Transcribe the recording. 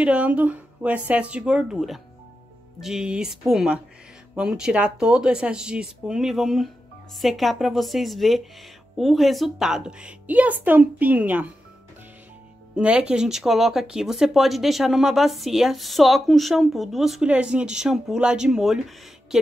Tirando o excesso de gordura, de espuma. Vamos tirar todo o excesso de espuma e vamos secar para vocês verem o resultado. E as tampinhas, né, que a gente coloca aqui, você pode deixar numa bacia só com shampoo, 2 colherzinhas de shampoo lá de molho, que